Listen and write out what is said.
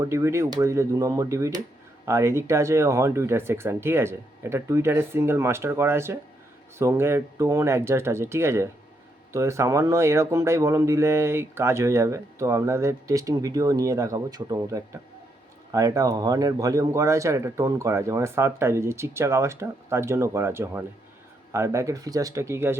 DVD, উপরে দিলে 2 নম্বর DVD. আর এদিকটা আছে horn Twitter section, ঠিক আছে। এটা টুইটারের সিঙ্গেল মাস্টার করা আছে, সঙ্গে টোন অ্যাডজাস্ট আছে, ঠিক আছে। তো সামান্য এরকমটাই ভলিউম দিলে কাজ হয়ে যাবে। তো আপনাদের টেস্টিং ভিডিও নিয়ে দেখাবো ছোটো মতো একটা। আর এটা হর্নের ভলিউম করা আছে, আর এটা টোন করা আছে, মানে শার্প টাইপের যে চিকচাক আওয়াজটা তার জন্য করা আছে হর্নে। আর ব্যাকের ফিচার্সটা কী কী আছে?